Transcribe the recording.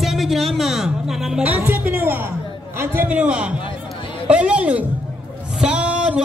Sɛ megyina ama Ante Benewa, Ante Benewa, Ololo saa.